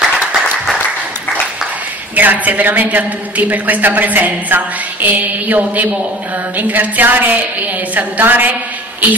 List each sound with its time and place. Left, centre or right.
2.1 s a woman's voice: right